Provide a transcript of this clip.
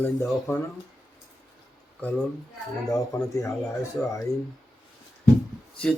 લઈને દવાખાના કલોલ અને દવાખાનાથી હાલ આવ્યો છું. આવીને.